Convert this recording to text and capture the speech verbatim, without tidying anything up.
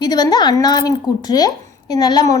இது வந்து அண்ணாவின் கூற்று. இது நல்லா.